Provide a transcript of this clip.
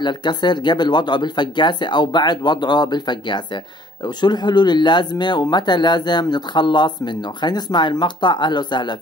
للكسر قبل وضعه بالفقاسة أو بعد وضعه بالفقاسة، وشو الحلول اللازمة ومتى لازم نتخلص منه. خلينا نسمع المقطع. أهلا وسهلا.